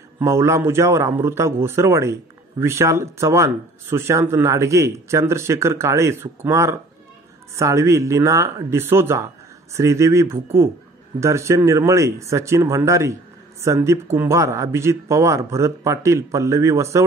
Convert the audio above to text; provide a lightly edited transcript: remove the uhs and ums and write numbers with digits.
Maula Mujawar, Amruta Ghosarwade, Vishal Chavan, Sushant Nadge, Chandrashekhar Kale, Sukumar Salvi, Leena D'Souza, Sridevi Bhuku, Darshan Nirmale, Sachin Bhandari, Sandeep Kumbhar, Abhijit Pawar, Bharat Patil, Pallavi.